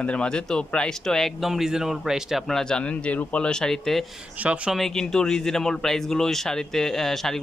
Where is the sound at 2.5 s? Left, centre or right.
Centre.